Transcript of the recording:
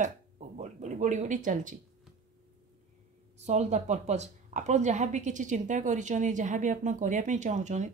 ବଢ଼ି ବଢ଼ି ବଢ଼ି ବଢ଼ି ଚାଲିଛି। Solve the purpose. ଆପଣ ଯାହା ବି କିଛି ଚିନ୍ତା କରିଛନ୍ତି, ଯାହା ବି ଆପଣ କରିବା ପାଇଁ ଚାହୁଁଛନ୍ତି।